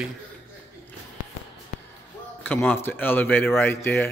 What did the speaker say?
Come off the elevator right there.